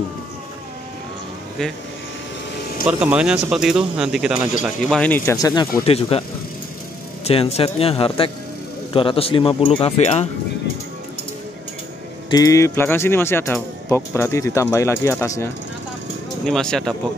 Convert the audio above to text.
Oke, perkembangannya seperti itu. Nanti kita lanjut lagi. Wah, ini gensetnya gede juga. Gensetnya Hartech 250 kVA. Di belakang sini masih ada box, berarti ditambahi lagi atasnya. Ini masih ada box.